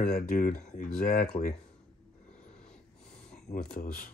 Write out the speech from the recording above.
That dude exactly with those.